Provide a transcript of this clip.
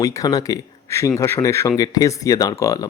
মইখানাকে সিংহাসনের সঙ্গে ঠেস দিয়ে দাঁড় করালাম।